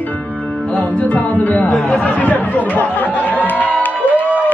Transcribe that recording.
好了，我们就唱到这边了。对，因为接下来不做的话。